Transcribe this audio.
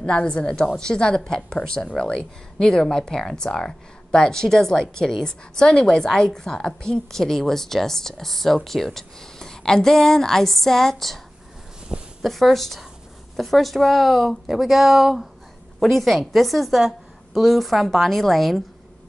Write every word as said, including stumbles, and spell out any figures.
Not as an adult. She's not a pet person, really. Neither of my parents are. But she does like kitties. So anyways, I thought a pink kitty was just so cute. And then I set the first, the first row. There we go. What do you think? This is the blue from Bonnie Lane.